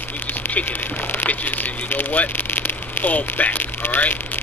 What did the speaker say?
We just kicking it, bitches, and you know what? Fall back, alright?